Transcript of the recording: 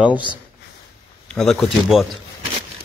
Valves. هذا côté boîte.